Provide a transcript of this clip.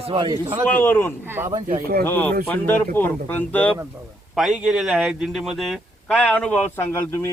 इसवळवरून हो पंढरपूर पर्यंत पायी गेलेले आहे दिंडीमध्ये. काय अनुभव सांगाल तुम्ही?